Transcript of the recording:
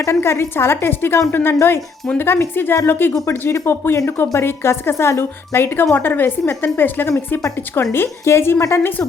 Mutton curry చాలా టేస్టీగా ఉంటుందండోయ్. ముందుగా మిక్సీ జార్లోకి గుప్పెడు జీడిపప్పు, ఎండు కొబ్బరి, గసగసాలు, లైట్గా వాటర్ వేసి మెత్తని పేస్ట్లాగా మిక్సీ పట్టించుకోండి. కేజీ మటన్ని.